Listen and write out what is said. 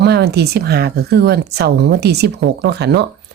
มาวันที่ 15 ก็คือวันเสาร์ของวันที่ 16 เนาะค่ะเนาะ